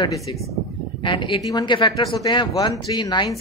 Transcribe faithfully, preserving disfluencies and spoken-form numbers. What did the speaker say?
Thirty six. And eighty one के factors होते हैं one three nine.